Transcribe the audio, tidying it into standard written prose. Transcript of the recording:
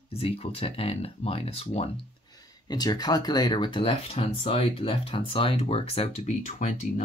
is equal to n minus 1. Into your calculator with the left-hand side. The left-hand side works out to be 29.